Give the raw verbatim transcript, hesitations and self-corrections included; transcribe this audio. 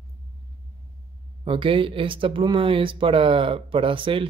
Ok, esta pluma es para, para selfie.